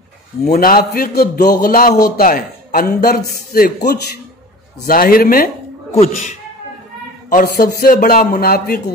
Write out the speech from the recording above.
मुनाफिक दोगला होता है, अंदर से कुछ, जाहिर में कुछ। और सबसे बड़ा मुनाफिक।